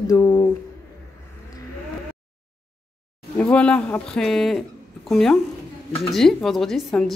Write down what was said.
D'eau. Et voilà, après combien? Jeudi, vendredi, samedi.